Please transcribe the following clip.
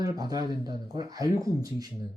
받아야 된다는 걸 알고 움직이시는.